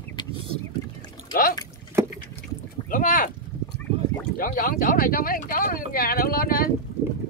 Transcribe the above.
Lớn. Lớn à. Dọn dọn chỗ này cho mấy con chó con gà đậu lên đây.